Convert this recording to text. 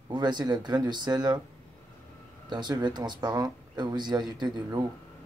Vous versez les grains de sel dans ce verre transparent et vous y ajoutez de l'eau.